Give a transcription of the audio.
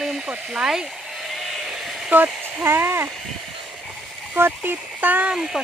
ลืมกดไลค์ กดแชร์ กดติดตาม กด